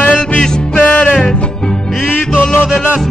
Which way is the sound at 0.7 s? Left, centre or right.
Left.